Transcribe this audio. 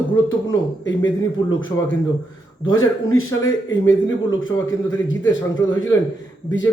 গুরুত্বপূর্ণ এই মেদিনীপুর লোকসভা কেন্দ্র। 2019 সালে এই মেদিনীপুর লোকসভা কেন্দ্র থেকে জিতে সাংসদ হয়েছিলেন বিজেপি।